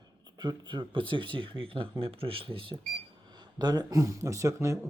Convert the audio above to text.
Тут по цих всіх вікнах ми пройшлися. Далі ось ця.